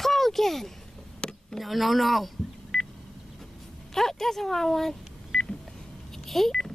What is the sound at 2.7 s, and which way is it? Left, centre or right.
Telephone dialing, centre.